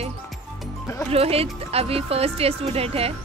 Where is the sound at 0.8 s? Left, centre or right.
Centre.